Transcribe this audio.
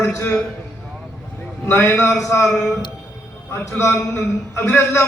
പഠിച്ച് നയനാർ സാറ്, അച്യുതാനന്ദൻ, അവരെല്ലാം.